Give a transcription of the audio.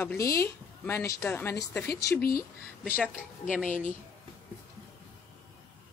طب ليه ما نستفدش بيه بشكل جمالي؟